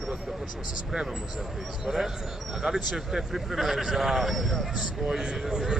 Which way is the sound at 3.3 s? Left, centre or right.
Centre.